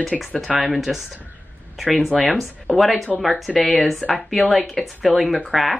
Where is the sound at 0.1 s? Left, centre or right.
Centre.